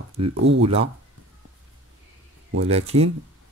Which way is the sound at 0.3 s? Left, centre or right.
Right.